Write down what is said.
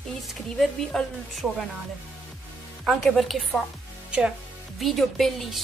E iscrivervi al suo canale. Anche perché fa, cioè, video bellissimi.